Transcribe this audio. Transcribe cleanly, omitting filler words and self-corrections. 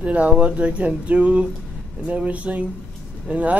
What they can do and everything. And I